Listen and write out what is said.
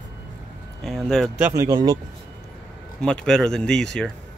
And they're definitely going to look much better than these here.